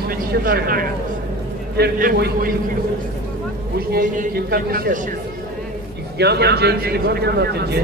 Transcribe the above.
Oczywiście darmowo. Wpierw było ich kilkuset, później kilka tysięcy. I z dnia na dzień, z tygodnia na tydzień.